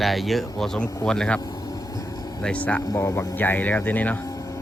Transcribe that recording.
ได้เยอะพอสมควรเลยครับ ได้สระบ่อบักใหญ่เลยครับทีนี้เนาะ